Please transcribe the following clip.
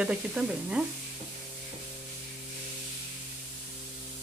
Daqui também, né?